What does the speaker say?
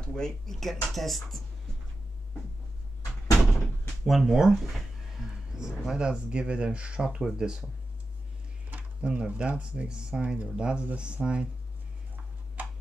Way we can test one more. So let us give it a shot with this one. Don't know if that's the side or that's the side.